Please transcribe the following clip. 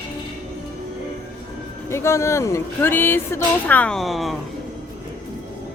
이거는 그리스도상.